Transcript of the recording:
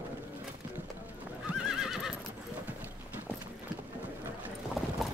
(no speech)